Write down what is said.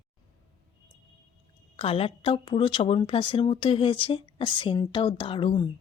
কালারটাও পুরো চ্যবনপ্রাশের মতোই হয়েছে আর সেন্টটাও দারুণ।